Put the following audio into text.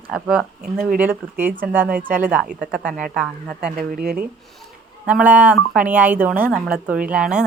അപ്പോൾ ഇന്ന് വീഡിയോയിൽ പ്രത്യേകിച്ച് എന്താണെന്ന് വെച്ചാൽ ഇതൊക്കെ തന്നെ കേട്ടോ. ഇന്നത്തെ എന്റെ വീഡിയോയിൽ നമ്മളെ പണിയായതുകൊണ്ട് നമ്മളെ തൊഴിലാണ്.